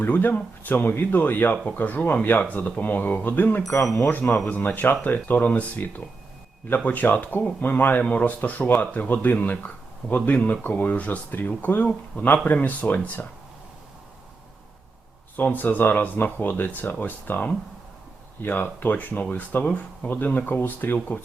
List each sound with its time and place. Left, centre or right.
0.0 s speech: left
15.4 s speech: left